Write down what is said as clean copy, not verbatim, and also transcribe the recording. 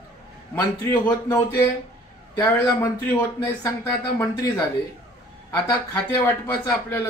मंत्री होत नव्हते त्यावेळेला मंत्री होत नाही सांगता, आता मंत्री झाले. आता खाते वाटपाचं आपल्याला.